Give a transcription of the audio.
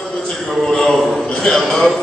We'll take over. I love.